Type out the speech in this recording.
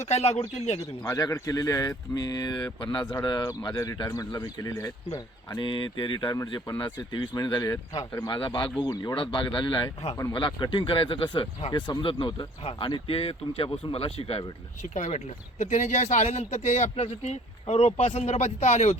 काय लागवड केली आहे का तुम्ही? माझ्याकडे केलेले आहेत. मी 50 झाडं माझ्या रिटायरमेंटला मी केलेली आहेत. आणि ते रिटायरमेंटचे 50 ते 23 महिने झाले आहेत. तर माझा बाग बघून एवढाच बाग झालेला आहे, पण मला कटिंग करायचं कसं हे समजत नव्हतं आणि ते तुमच्यापासून मला शिकायला भेटलं. शिकायला भेटलं. तर त्याने ज्यावेळेस आल्यानंतर ते आपल्यासाठी रोपासंदर्भात इथं आले होते.